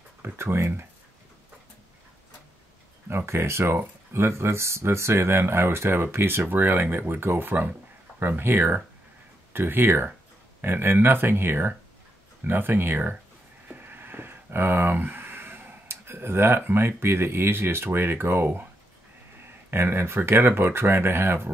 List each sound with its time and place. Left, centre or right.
0.2 s speech: right
3.1 s speech: right
13.7 s a sound: right
15.9 s speech: right
19.7 s speech: right